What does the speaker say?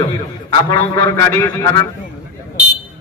ଆପଣଙ୍କର ଗାଡ଼ି ସ୍ଥାନ।